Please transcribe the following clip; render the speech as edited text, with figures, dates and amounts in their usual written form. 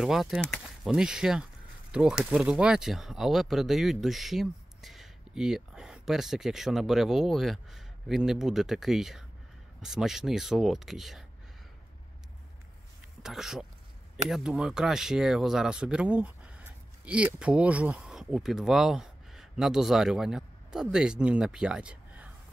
Рвати. Вони ще трохи твердуваті, але передають дощі. І персик, якщо набере вологи, він не буде такий смачний, солодкий. Так що, я думаю, краще я його зараз обірву і положу у підвал на дозарювання. Та десь днів на 5.